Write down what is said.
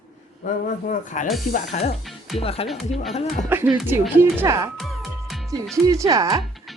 มามามาขายแล้วชิบะขายแล้วชิบะขายแล้วชิบะขายแล้ว ดูจิ๋วขี้ฉา จิ๋วขี้ฉา